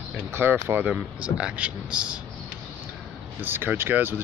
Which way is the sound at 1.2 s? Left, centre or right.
Centre.